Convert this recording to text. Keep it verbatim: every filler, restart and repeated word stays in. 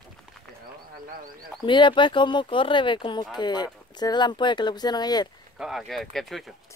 Mira pues cómo corre, ve como que será la ampolla que le pusieron ayer. Ah, ¿qué, qué chucho?